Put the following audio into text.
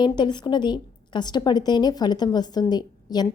నేను తెలుసుకున్నది కష్టపడితేనే ఫలితం వస్తుంది. ఎంత.